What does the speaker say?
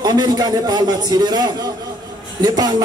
America नेपालमा छिरेर नेपालमा।